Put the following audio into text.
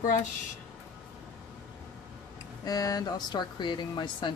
Brush, and I'll start creating my center.